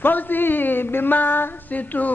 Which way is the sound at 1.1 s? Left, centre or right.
Left.